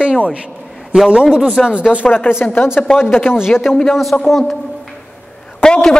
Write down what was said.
Tem hoje. E ao longo dos anos, Deus for acrescentando, você pode daqui a uns dias ter 1 milhão na sua conta. Qual que vai